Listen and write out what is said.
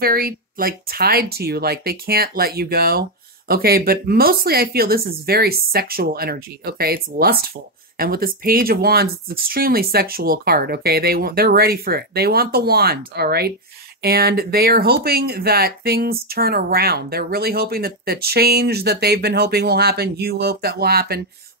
Very like tied to you, like they can't let you go. Okay, but mostly I feel this is very sexual energy. Okay, it's lustful. And with this Page of Wands, it's an extremely sexual card. Okay, they're ready for it. They want the wand. All right. And they are hoping that things turn around. They're really hoping that the change that they've been hoping will happen, you hope that will happen,